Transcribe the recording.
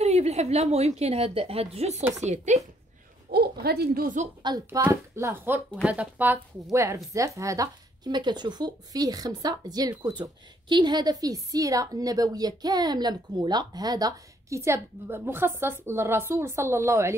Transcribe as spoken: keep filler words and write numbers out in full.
بالحفله. المهم كاين هاد هاد jeux société. وغادي ندوزو ال pack الآخر، وهذا pack واعر بزاف. هذا كما كتشوفوا فيه خمسة ديال الكتب. كاين هذا فيه السيرة النبوية كاملة مكموله، هذا كتاب مخصص للرسول صلى الله عليه.